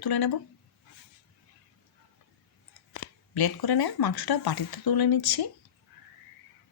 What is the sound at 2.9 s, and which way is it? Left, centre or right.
Speech, left.